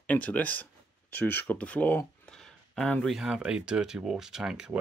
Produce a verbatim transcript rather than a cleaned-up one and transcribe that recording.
into this to scrub the floor, and we have a dirty water tank where